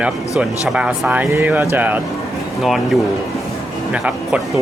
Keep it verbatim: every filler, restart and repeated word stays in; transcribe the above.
นะครับส่วนชบาซ้ายนี่ก็จะ นอนอยู่ นะครับขดตัว